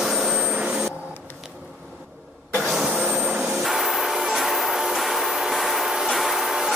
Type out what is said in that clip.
(no speech)